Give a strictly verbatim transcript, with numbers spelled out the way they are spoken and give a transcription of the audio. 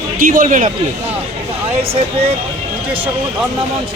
কি বলবেন আপনি? আইএসএফ এর নিজস্ব কোনো ধর্ণা মঞ্চ।